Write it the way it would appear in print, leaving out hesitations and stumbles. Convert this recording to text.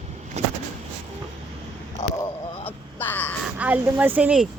Hoppa, Aldo Maseli.